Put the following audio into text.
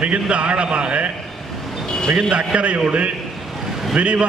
மிகுந்த ஆழமாக, மிகுந்த அக்கறையோடு விரிவாக.